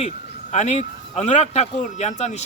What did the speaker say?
आणि अनुराग ठाकूर यांचा निषेध.